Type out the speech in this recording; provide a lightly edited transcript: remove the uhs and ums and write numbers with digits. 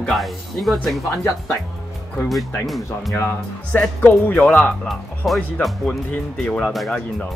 計，應該剩翻一滴，佢會頂唔順㗎啦。set 高咗啦，嗱，開始就半天吊啦，大家見到。